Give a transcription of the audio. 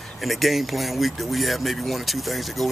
In the game plan week that we have maybe one or two things that go